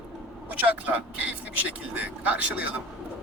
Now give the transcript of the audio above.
Uçakla keyifli bir şekilde karşılayalım.